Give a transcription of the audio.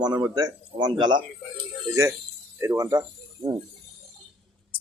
ওমানের মধ্যে, ওমান গালা, এই যে এই দোকানটা।